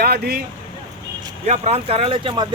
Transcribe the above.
याआधी या प्रांत कार्यालयाच्या माध्यमातून.